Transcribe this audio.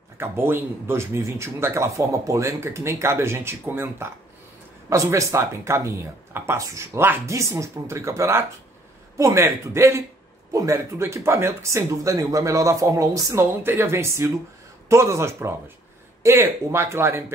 Acabou em 2021 daquela forma polêmica que nem cabe a gente comentar. Mas o Verstappen caminha a passos larguíssimos para um tricampeonato, por mérito dele, por mérito do equipamento, que sem dúvida nenhuma é o melhor da Fórmula 1, senão não teria vencido todas as provas. E o McLaren.